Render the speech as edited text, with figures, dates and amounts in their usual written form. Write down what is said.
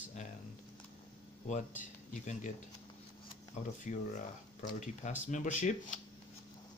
And what you can get out of your Priority Pass membership.